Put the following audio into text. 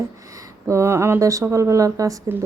তো আমাদের সকালবেলার কাজ কিন্তু।